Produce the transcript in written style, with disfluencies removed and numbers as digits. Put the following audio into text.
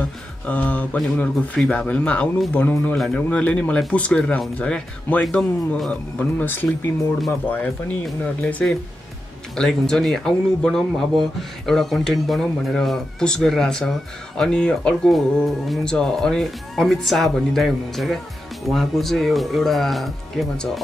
पनि उनीहरूको फ्री भएको बेलामा आउनु बनाउनु होला भनेर उनीहरूले नि मलाई पुस गरेर हुन्छ क्या। म एकदम भनौँ न स्लिपी मोडमा भए पनि उनीहरूले चाहिँ लाइक हुन्छ नि आउनु बनाऊँ, अब एउटा कन्टेन्ट बनाऊँ भनेर पुस गरिरहेछ। अनि अर्को हुनुहुन्छ अनि अमित शाह भन्ने दाइ हुनुहुन्छ क्या, उहाँको चाहिँ एउटा के भन्छ।